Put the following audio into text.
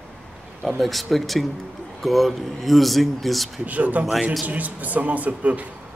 I'm expecting God using these people J'attends que Dieu mightily. Utilise puissamment ce peuple.